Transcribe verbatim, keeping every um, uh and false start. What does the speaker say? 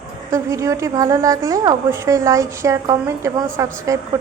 তো ভিডিওটি ভালো লাগলে অবশ্যই like, share, comment এবং সাবস্ক্রাইব।